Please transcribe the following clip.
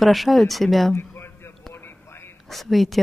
Украшают себя, свои тела.